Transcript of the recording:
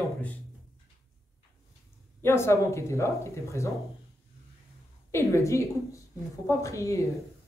En plus. Il y a un savant qui était là, qui était présent, et il lui a dit, écoute, il ne faut pas prier.